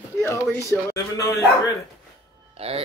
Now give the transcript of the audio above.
He always showing. Let me know when you're ready. All right.